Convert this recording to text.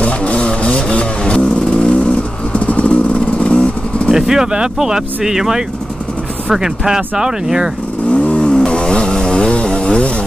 If you have epilepsy, you might freaking pass out in here.